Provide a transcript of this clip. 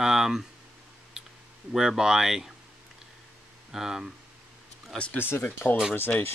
whereby a specific polarization.